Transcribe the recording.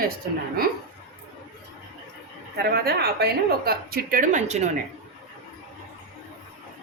వేస్తున్నాను. తర్వాత ఆ పైన ఒక చిట్టెడు మంచి నూనె.